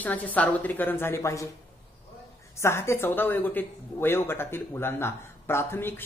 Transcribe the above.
शिक्षणाचे सार्वत्रिकरण झाले पाहिजे. 6 ते 14 वयोगटातील मुलांना प्राथमिक.